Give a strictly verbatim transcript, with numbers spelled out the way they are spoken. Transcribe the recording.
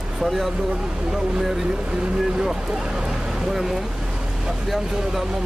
Far Yàlla dogal ndaw maire yi ñëw, bi ñu ñëwee ñu wax ko, mu ne moom ah li am solo daal moom.